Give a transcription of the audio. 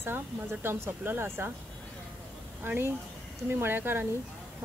आसा, म्हाजो टर्म सोंपलेलो आसा आनी तुमी मळेकारांनी.